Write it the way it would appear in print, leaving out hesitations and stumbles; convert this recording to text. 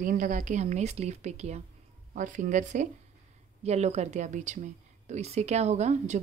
Green लगा के हमने इस लीफ पे किया और फिंगर से येलो कर दिया बीच में। तो इससे क्या होगा, जो